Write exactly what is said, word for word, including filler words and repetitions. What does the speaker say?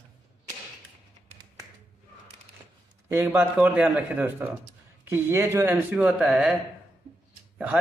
एक बात का और ध्यान रखें दोस्तों कि ये जो M C B होता है हर।